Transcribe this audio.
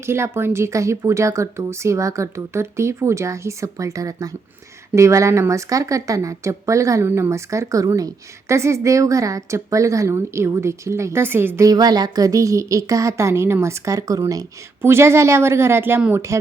देखील आपण जी काही पूजा करतो, सेवा करतो, तर ती पूजा ही सफल ठरत नाही. देवाला नमस्कार करताना चप्पल घालून नमस्कार करू नये. तसेच देवघरात चप्पल घालून येऊ देखील नाही. तसेच देवाला कधीही एका हाताने नमस्कार करू नये. पूजा झाल्यावर घरातल्या मोठ्या